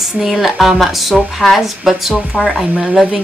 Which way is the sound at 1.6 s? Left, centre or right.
Centre.